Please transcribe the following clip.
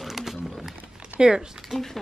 Somebody. Here.